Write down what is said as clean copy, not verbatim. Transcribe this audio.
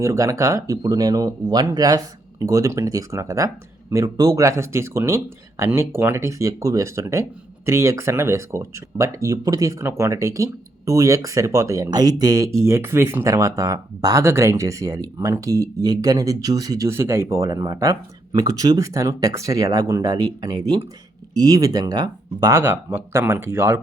మీరు గనక ఇప్పుడు నేను 1 గ్లాస్ గోధుమ పిండి తీసుకున్నా కదా, మీరు 2 గ్లాసెస్ తీసుకుని అన్ని క్వాంటిటీస్ ఎక్కువ వేస్తుంటే 3 ఎగ్స్ అన్న వేసుకోవచ్చు. బట్ ఇప్పుడు తీసుకున్న క్వాంటిటీకి 2 ఎగ్స్ సరిపోతాయండి. అయితే ఈ ఎగ్స్ వేసిన తర్వాత బాగా గ్రైండ్ చేసేయాలి. మనకి ఎగ్ అనేది జ్యూసీ జ్యూసీగా అయిపోవాలన్నమాట. మీకు చూపిస్తాను టెక్స్చర్ ఎలాగుండాలి అనేది. ఈ విధంగా బాగా మొత్తం మనకి.